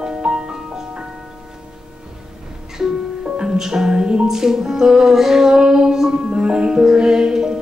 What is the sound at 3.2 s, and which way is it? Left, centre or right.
Music, right.